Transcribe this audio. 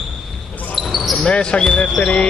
Μέσα και δεύτερη.